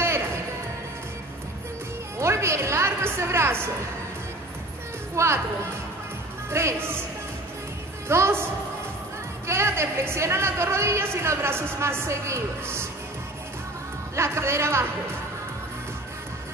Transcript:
Muy bien, largo ese brazo. 4, 3, 2, quédate, flexiona las dos rodillas y los brazos más seguidos. La cadera abajo.